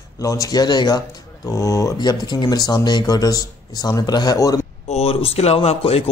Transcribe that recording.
Launch किया जाएगा। तो अभी आप देखेंगे मेरे सामने गर्डर्स सामने पड़ा है। और उसके अलावा मैं आपको एक